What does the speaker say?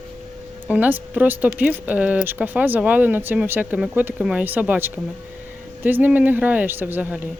У нас просто пів шкафа завалено цими всякими котиками і собачками. Ти з ними не граєшся взагалі.